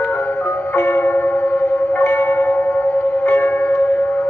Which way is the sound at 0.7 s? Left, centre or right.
Left.